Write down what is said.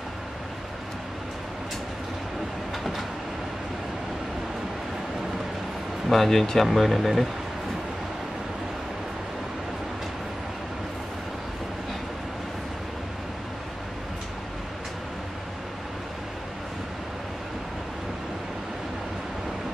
បាទយើងចាំមើលនៅលើនេះ។